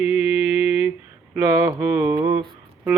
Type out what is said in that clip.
লহ।